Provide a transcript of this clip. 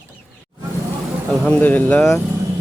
আলহামদুলিল্লাহ।